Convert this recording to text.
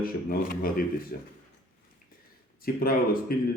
Щоб нам збагатитися. Ці правила спільні.